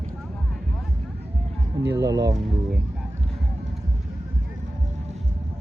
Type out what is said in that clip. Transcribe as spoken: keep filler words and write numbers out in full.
อันนี้เราลองดู